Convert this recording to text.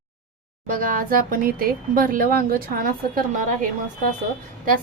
बघा, आज आपण इथे भरलं वांग छान असं करणार आहे, मस्त असं. त्या.